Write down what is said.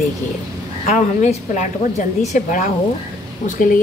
देखिए अब हमें इस प्लांट को जल्दी से बड़ा हो उसके लिए।